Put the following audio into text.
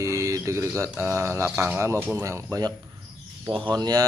Di dekat lapangan maupun yang banyak pohonnya.